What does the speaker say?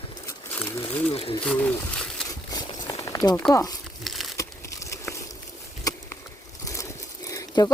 Cov koj.